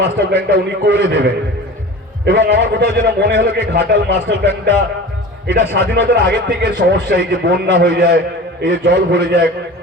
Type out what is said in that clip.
Master প্ল্যানটা উনি করে দেবেন। এবং আমার কোথাও যেন মনে হলো কি ঘাটাল মাস্টার প্ল্যানটা এটা স্বাধীনতার আগের থেকে সমস্যা, এই যে বন্যা হয়ে যায়, এই যে জল ভরে যায়।